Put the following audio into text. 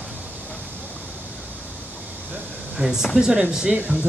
네, special MC.